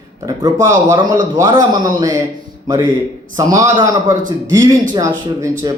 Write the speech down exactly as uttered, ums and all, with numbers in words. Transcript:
తన కృపా వరముల ద్వారా మనల్ని మరి సమాధానపరిచి, దీవించి, ఆశీర్వదించే.